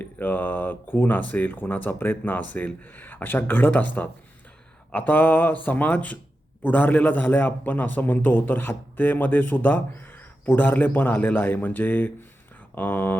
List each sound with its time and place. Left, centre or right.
0.0 s a man's voice: left